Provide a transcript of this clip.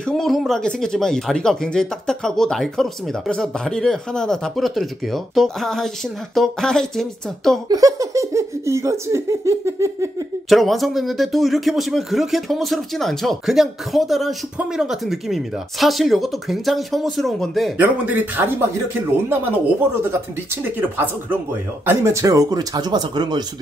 흐물흐물하게 생겼지만 이 다리가 굉장히 딱딱하고 날카롭습니다. 그래서 다리를 하나하나 다 부러뜨려 줄게요. 또 아이 신나, 또 아이 재밌어, 또 이거지. 자, 완성됐는데 또 이렇게 보시면 그렇게 혐오스럽진 않죠. 그냥 커다란 슈퍼미럼 같은 느낌입니다. 사실 이것도 굉장히 혐오스러운 건데 여러분들이 다리 막 이렇게 론나만 overlord 같은 리치 새끼를 봐서 그런 거예요. 아니면 제 얼굴을 자주 봐서 그런 거일 수도.